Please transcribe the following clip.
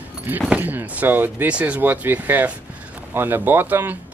So this is what we have on the bottom.